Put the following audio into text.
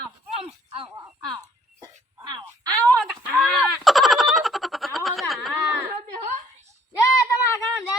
આવો આવો આવો આવો આવો હગા, આવો હગા, હા. એ તમારા આગળ.